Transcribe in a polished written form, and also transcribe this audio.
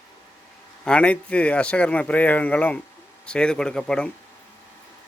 அனைத்து அஷ்டகர்ம பிரயோகங்களும் செய்து கொடுக்கப்படும்.